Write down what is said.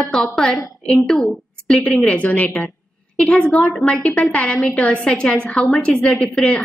Copper into Splitring resonator. It has got multiple parameters such as how much is the difference,